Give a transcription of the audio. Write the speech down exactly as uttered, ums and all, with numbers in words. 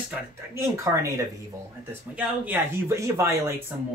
Incarnate of evil at this point. Yeah, oh yeah, he, he violates some more.